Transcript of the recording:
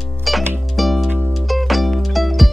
(no speech)